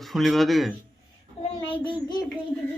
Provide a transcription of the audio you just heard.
শুনলি কোথা থেকে?